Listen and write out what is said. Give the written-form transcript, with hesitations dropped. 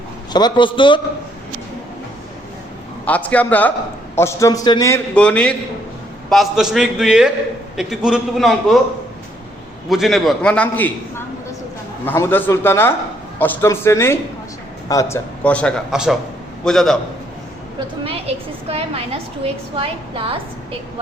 সবার প্রস্তুত? আজকে আমরা অষ্টম শ্রেণীর গণিত 5.2-এর একটি গুরুত্বপূর্ণ অঙ্ক বুঝে নেব। তোমার নাম কি? মাহমুদা সুলতানা। মাহমুদা সুলতানা, অষ্টম শ্রেণী। আচ্ছা, ক শাখা। আসো, বোঝা দাও। প্রথমে x square minus 2xy plus.